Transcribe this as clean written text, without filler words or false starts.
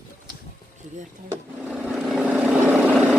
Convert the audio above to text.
Kigeer.